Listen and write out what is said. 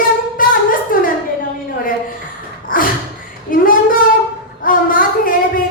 ಅಂತ ಅನ್ನಿಸ್ತು ನನಗೆ ನವೀನ್ ಅವರೇ. ಇನ್ನೊಂದು ಮಾತು ಹೇಳಬೇಕು.